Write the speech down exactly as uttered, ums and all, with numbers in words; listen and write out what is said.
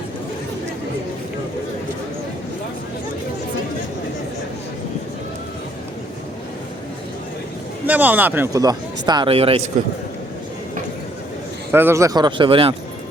Нема в напрямку до старої Ризької. Це завжди хороший варіант.